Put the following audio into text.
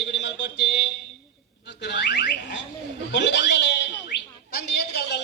ಬಿಡಿ ಮಲ್ಪೊಡ್ಚಿ. ನಮಸ್ಕಾರ. ಕೊಂಡು ಕಲ್ದಲೆ ಅಂದು ಏತ್ ಕಲ್ದಲ್ಲ.